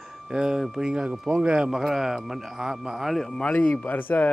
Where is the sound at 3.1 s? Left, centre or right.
Centre.